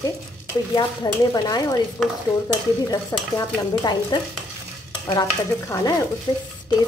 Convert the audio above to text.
तो ये आप घर में बनाएं और इसको स्टोर करके भी रख सकते हैं आप लंबे टाइम तक, और आपका जो खाना है उसमें टेस्ट।